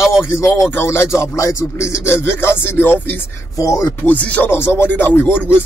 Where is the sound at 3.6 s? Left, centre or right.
Left.